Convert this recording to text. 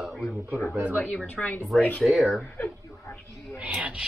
We can put her bed Is what you were trying to say. Right there. Man,